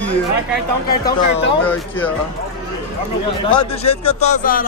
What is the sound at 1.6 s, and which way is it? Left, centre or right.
Speech, centre.